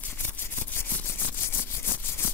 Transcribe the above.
(no speech)